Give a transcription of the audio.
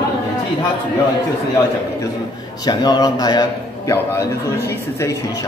里面，其实它主要就是要讲的，就是想要让大家表达的，就是说，其实这一群小。